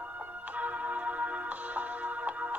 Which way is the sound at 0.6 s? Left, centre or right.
Right.